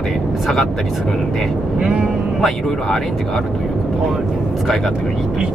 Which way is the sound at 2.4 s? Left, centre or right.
Centre.